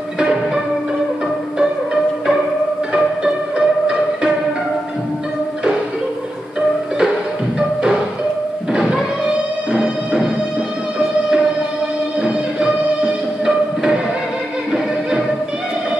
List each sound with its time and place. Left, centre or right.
3.5 s music: centre
9.7 s music: centre
12.2 s music: centre